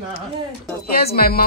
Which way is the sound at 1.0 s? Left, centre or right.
Left.